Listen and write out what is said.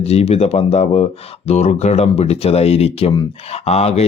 ജീവിത പന്ഥാവ് ദുർഘടം പിടിച്ചതായിരിക്കും. ആകെ.